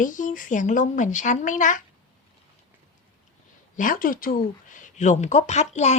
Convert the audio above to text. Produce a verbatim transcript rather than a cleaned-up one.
ได้ยินเสียงลมเหมือนฉันไหมนะ แล้วจู่ๆลมก็พัดแรง